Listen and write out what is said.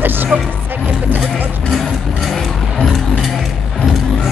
The show a second, but don't tell.